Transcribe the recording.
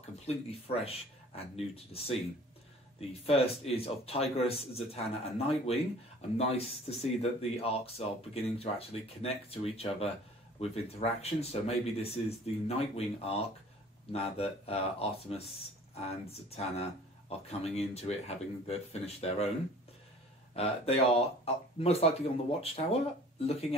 Completely fresh and new to the scene. The first is of Tigress, Zatanna and Nightwing. And nice to see that the arcs are beginning to actually connect to each other with interaction. So maybe this is the Nightwing arc now that Artemis and Zatanna are coming into it, having finished their own. They are most likely on the Watchtower, looking